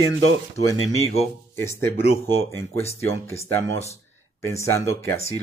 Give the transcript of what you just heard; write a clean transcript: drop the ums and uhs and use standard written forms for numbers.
Siendo tu enemigo este brujo en cuestión que estamos pensando que así